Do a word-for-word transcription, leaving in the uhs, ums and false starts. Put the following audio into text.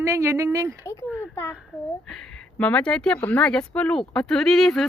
นิ่งๆยืนนิ่ง Ik moet pakken. ๆมาม่าจะให้เทียบกับหน้ายัสเปอร์ลูกเอาถือดีๆถือ。